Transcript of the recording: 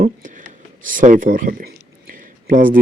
6 পাওয়ার হবে। প্লাস।